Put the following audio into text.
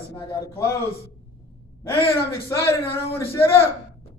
And I got to close. Man, I'm excited. I don't want to shut up.